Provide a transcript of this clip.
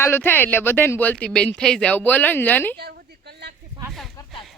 ચાલુ થાય એટલે બધાને બોલતી બેન થઈ જાવ. બોલો ને લો ની.